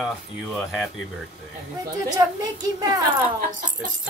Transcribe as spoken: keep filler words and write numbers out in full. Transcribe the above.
You a happy birthday. But it's a Mickey Mouse. It's